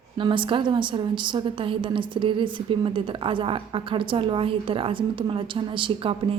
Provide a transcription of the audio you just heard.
नमस्कार, तुम्हा सर्वांचे स्वागत आहे धनश्री रेसिपीमध्ये. तर आज आखाड चालू आहे, तर आज मी तुम्हाला छान अशी कापणी.